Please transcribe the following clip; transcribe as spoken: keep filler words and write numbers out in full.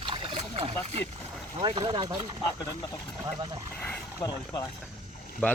बाकी.